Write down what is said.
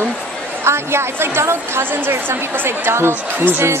Yeah, it's like Donald Cousens, or some people say Donald Cousens.